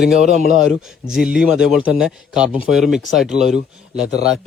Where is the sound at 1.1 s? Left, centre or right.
Centre.